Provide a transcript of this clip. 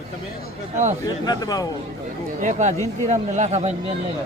એક આ જિંતીરામ ને લાખાભાઈ બેન લઈ લો.